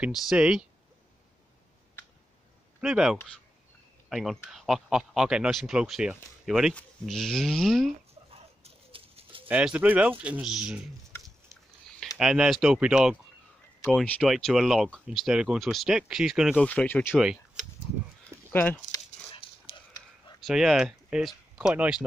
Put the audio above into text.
Can see bluebells. Hang on, I'll get nice and close here. You ready? There's the bluebells, and there's Dopey Dog going straight to a log instead of going to a stick. She's going to go straight to a tree. Okay. So yeah, it's quite nice.